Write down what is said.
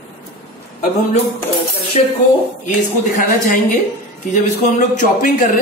अब हम लोग दर्शक को ये इसको दिखाना चाहेंगे कि जब इसको हम लोग चॉपिंग कर रहे